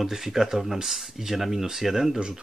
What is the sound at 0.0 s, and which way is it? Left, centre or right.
Speech, centre.